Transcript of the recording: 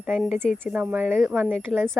എന്റെ ചേച്ചി നമ്മൾ വന്നിട്ടുള്ളത്.